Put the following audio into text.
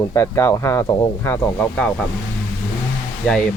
0895265299 ครับ ใหญ่